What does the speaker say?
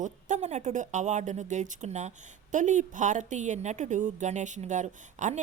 ఉత్తమ నటుడు అవార్డును గెలుచుకున్న తొలి భారతీయ నటుడు గణేషన్ గారు.